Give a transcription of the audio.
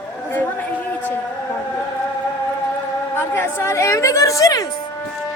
O zaman eve geçelim. Arkadaşlar, evde görüşürüz.